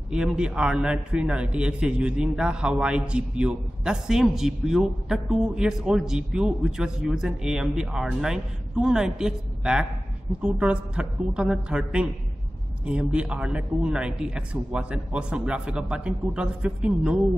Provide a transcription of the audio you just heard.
AMD R9 390X is using the Hawaii GPU, the same GPU, the 2 years old GPU which was used in AMD R9 290X back in 2013. AMD R9 290X was an awesome graphic, but in 2015, no.